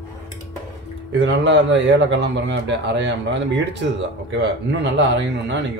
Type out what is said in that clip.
இது நல்லா அந்த ஏலக்காய்லாம் பாருங்கள், அப்படியே அரையாம நம்ம இடிச்சது தான். ஓகேவா? இன்னும் நல்லா அரையணும்னா நீங்கள்